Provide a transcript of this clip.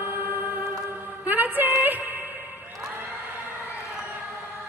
다 같이!